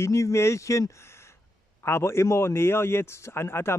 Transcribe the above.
Mädchen, aber immer näher jetzt an Adam.